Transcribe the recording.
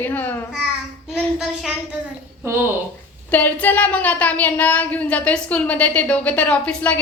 हा. नंतर शांत झाले. हो. तर चला मग, आता आम्ही यांना घेऊन जातोय स्कूलमध्ये. ते दोघं तर ऑफिसला.